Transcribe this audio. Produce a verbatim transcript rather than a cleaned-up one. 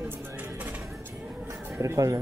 Прикольно.